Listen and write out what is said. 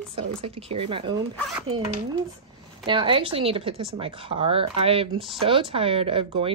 So I always like to carry my own pens. Now, I actually need to put this in my car. I am so tired of going